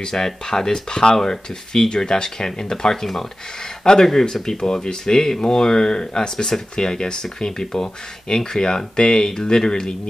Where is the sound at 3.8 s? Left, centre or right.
Left.